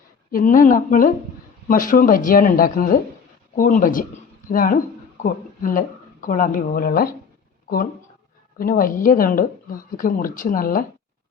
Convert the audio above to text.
ഇന്ന് നമ്മൾ മഷ്റൂം ബജിയാണ് ഉണ്ടാക്കുന്നത്. കൂൺ ബജി. ഇതാണ് കൂൺ, നല്ല കോളാമ്പി പോലുള്ള കൂൺ. പിന്നെ വലിയതുണ്ട്, അതൊക്കെ മുറിച്ച് നല്ല.